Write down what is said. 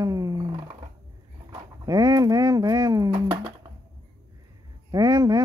Bam, bam, bam. Bam, bam.